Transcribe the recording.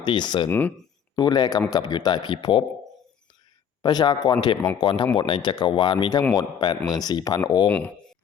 ตี้เสินดูแลกำกับอยู่ใต้พิภพ ประชากรเทพมังกรทั้งหมดในจักรวาลมีทั้งหมด 84,000 องค์